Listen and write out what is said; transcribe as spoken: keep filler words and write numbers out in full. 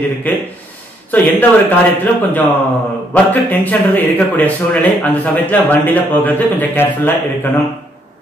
இருக்கு. ஸோ எந்த ஒரு காரியத்திலும் கொஞ்சம் ஒர்க் டென்ஷன்றது இருக்கக்கூடிய சூழ்நிலை. அந்த சமயத்துல வண்டியில போகிறது கொஞ்சம் கேர்ஃபுல்லா இருக்கணும்.